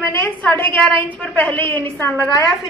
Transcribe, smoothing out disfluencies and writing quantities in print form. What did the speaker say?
मैंने 11.5 इंच पर पहले ये निशान लगाया, फिर